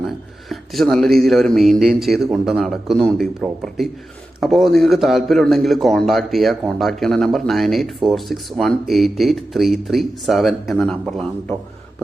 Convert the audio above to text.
അത്യാവശ്യം നല്ല രീതിയിൽ അവർ മെയിൻറ്റെയിൻ ചെയ്ത് കൊണ്ട് നടക്കുന്നുമുണ്ട് ഈ പ്രോപ്പർട്ടി. അപ്പോൾ നിങ്ങൾക്ക് താല്പര്യമുണ്ടെങ്കിൽ കോൺടാക്ട് ചെയ്യുക. കോൺടാക്ട് ചെയ്യേണ്ട നമ്പർ 9846188337 എന്ന നമ്പറിലാണ് കേട്ടോ. അപ്പോൾ.